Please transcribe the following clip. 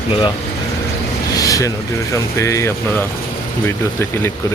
আপনারা সে নোটিফিকেশন পেয়েই আপনারা ভিডিওতে ক্লিক করে।